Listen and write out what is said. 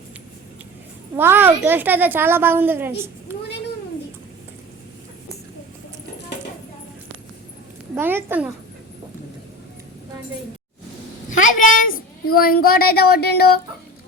Wow, taste అయితే చాలా బాగుంది ఫ్రెండ్స్. నూనె నూనె ఉంది. బాగా చెప్తున్నా. హాయ్ ఫ్రెండ్స్, ఇగో ఇంకోటి అయితే కొట్టిండు.